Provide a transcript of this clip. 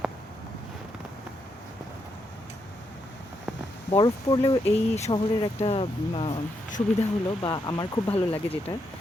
বরফ পড়লেও এই শহরের একটা সুবিধা হলো, বা আমার খুব ভালো লাগে যেটা,